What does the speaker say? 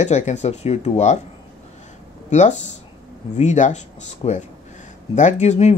I can substitute 2R plus V dash square. That gives me